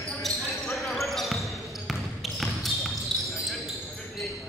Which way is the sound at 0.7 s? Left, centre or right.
Centre.